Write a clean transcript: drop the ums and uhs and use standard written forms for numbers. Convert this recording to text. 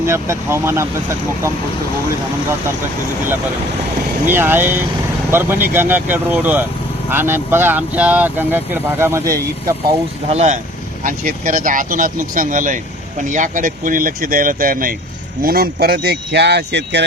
अब तक हवामान अभ्यासक, मुक्काम पोस्ट गोवळी, धामणगाव, तालुका सेलू, जिल्हा परभणी. मी आहे परभणी गंगाखेड रोडवर आणि बघा, आमच्या गंगाखेड भागामध्ये इतका पाऊस झाला आहे आणि शेतकऱ्याचं आतोनात नुकसान झालं आहे, पण याकडे कोणी लक्ष द्यायला तयार नाही. म्हणून परत एक ह्या शेतकऱ्या.